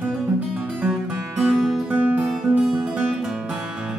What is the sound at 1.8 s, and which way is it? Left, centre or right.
Music, right.